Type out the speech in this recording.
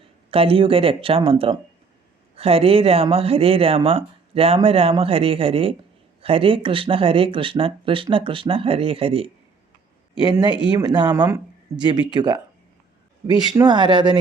കലിയുഗ രക്ഷാമന്ത്രം. ഹരേ രാമ ഹരേ രാമ രാമ രാമ ഹരേ ഹരേ, ഹരേ കൃഷ്ണ ഹരേ കൃഷ്ണ കൃഷ്ണ കൃഷ്ണ ഹരേ ഹരേ എന്ന ഈ നാമം ജപിക്കുക. വിഷ്ണു ആരാധന.